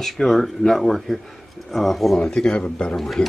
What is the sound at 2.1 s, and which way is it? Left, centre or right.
Speech, centre.